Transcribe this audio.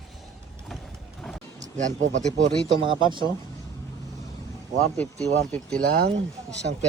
Yan po, pati po rito mga paps, oh. 150, 150 lang. Isang